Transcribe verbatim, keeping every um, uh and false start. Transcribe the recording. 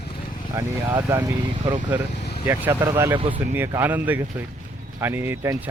आणि आज आम्ही खरोखर या क्षेत्रात आल्यापासून मी एक आनंद घेतोय आणि त्यांच्या.